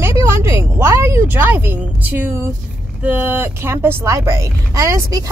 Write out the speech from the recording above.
May be wondering, why are you driving to the campus library? And it's because